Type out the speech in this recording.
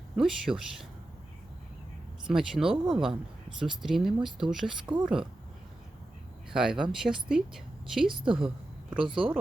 Ну що ж, смачного вам! Зустрінемось дуже скоро. Хай вам щастить, чистого, прозорого.